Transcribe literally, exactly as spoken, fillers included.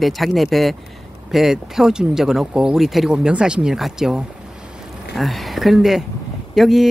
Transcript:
자기네 배, 배 태워준 적은 없고 우리 데리고 명사십리를 갔죠. 아, 그런데 여기.